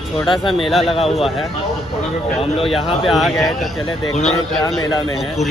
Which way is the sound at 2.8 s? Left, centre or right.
Left.